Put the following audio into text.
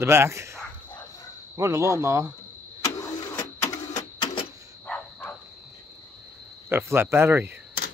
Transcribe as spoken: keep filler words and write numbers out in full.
The back. I'm on the lawnmower. Got a flat battery.